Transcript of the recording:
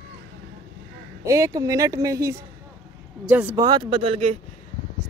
एक मिनट में ही जज्बात बदल गए।